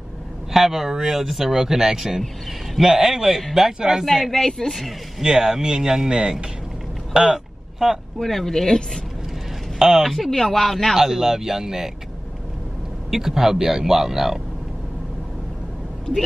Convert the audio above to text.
Have a real, just a real connection. No, anyway, back to what I was saying. First name basis. Yeah, me and Young Nick. Huh? Whatever it is. I should be on Wild 'N Out. I love Young Nick. You could probably be on Wild 'N Out.